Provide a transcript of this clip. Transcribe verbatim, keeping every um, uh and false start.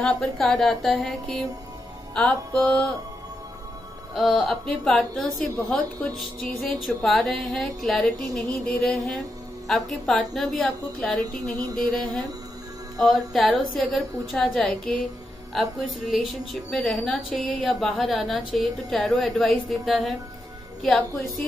यहाँ पर कार्ड आता है कि आप अपने पार्टनर से बहुत कुछ चीजें छुपा रहे हैं, क्लैरिटी नहीं दे रहे हैं, आपके पार्टनर भी आपको क्लैरिटी नहीं दे रहे हैं। और टैरो से अगर पूछा जाए कि आपको इस रिलेशनशिप में रहना चाहिए या बाहर आना चाहिए, तो टैरो एडवाइस देता है कि आपको इसी।